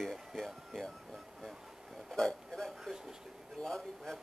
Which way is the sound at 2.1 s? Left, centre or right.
Centre.